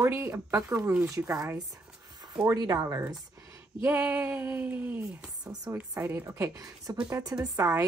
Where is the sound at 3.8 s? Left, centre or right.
Centre.